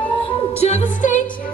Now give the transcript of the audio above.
Devastating.